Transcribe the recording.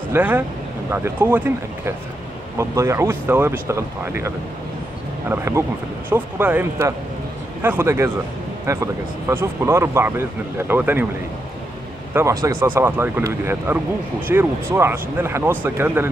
لها من بعد قوة أنكاثا. ما تضيعوش ثواب اشتغلتوا عليه أبدا. أنا بحبكم في الله. أشوفكم بقى إمتى؟ هاخد أجازة، فأشوفكم الأربع بإذن الله اللي هو تاني يوم العيد. تابعوا هاشتاج الساعة 7 طلع لي كل الفيديوهات. أرجوكم share وبسرعة عشان نلحق نوصل الكلام ده.